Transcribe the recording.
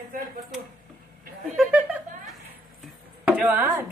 ठेवा.